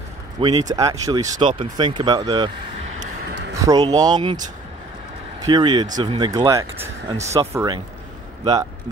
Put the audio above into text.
We need to actually stop and think about the prolonged periods of neglect and suffering that